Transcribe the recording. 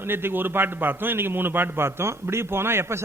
நேற்றுக்கு ஒரு பாட்டு பார்த்தோம், இன்னைக்கு 3 பாட்டு பார்த்தோம். இப்படி போனா எப்ப